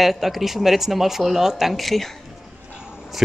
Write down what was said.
Da greifen wir jetzt nochmal voll an, denke ich.